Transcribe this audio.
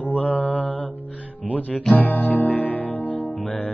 हुआ, मुझे खींच ले मैं।